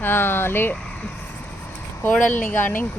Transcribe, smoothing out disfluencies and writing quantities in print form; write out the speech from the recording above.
కోడల్ని కానీ.